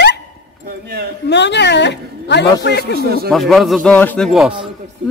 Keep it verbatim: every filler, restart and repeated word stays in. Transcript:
Nie. No nie! A Masz, ja po jakiemu? Masz bardzo donośny głos.